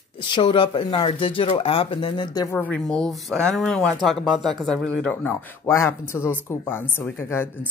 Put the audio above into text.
showed up in our digital app and then they were removed. I don't really want to talk about that because I really don't know what happened to those coupons. So we could go ahead and